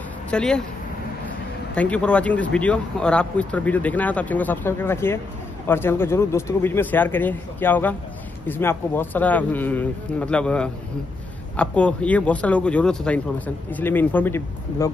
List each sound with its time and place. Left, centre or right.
0.3 s speech: centre
1.8 s a man's voice: centre